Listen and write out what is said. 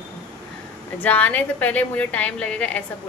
जाने से पहले मुझे टाइम लगेगा ऐसा बोला।